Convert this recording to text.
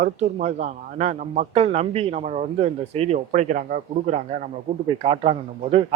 மருத்துவர் மாதிரி தான். ஏன்னா நம்ம மக்கள் நம்பி நம்ம வந்து இந்த செய்தியை ஒப்படைக்கிறாங்க, கொடுக்குறாங்க, நம்மளை கூட்டு போய் காட்டுறாங்கன்னும் போது.